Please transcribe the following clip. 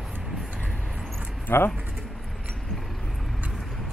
ها.